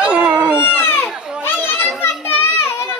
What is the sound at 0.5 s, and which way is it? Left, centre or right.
Baby cry, left.